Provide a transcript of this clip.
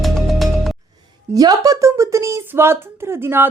79ನೇ ಸ್ವಾತಂತ್ರ್ಯ ದಿನ.